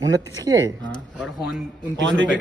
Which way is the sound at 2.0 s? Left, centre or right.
Right.